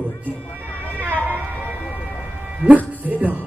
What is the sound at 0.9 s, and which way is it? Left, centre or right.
Vehicle, right.